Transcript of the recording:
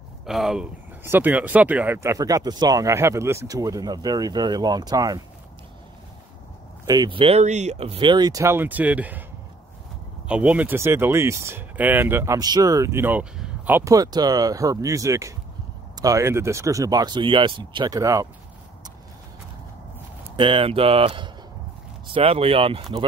Something I forgot the song. I haven't listened to it in a very, very long time. A very, very talented a woman, to say the least. And I'm sure, you know, I'll put her music in the description box so you guys can check it out. And sadly, on November